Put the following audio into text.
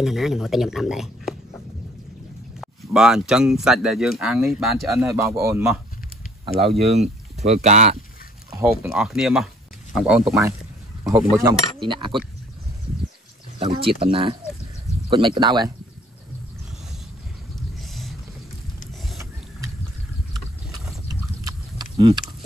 ណាខ្ញុំមកទិញខ្ញុំដាំដែរ។ បាទអញ្ចឹងសាច់ដែលយើងអាំងនេះបានឆ្អិនហើយបងប្អូនមកឥឡូវយើងធ្វើការហូបទាំងអស់គ្នាមកបងប្អូនពុកម៉ែមកហូបជាមួយខ្ញុំពីអ្នកអាគុជតើជាតិប៉ុណ្ណាគុជមិនក្តៅហ៎?